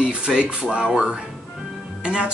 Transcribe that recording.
Fake flower, and that's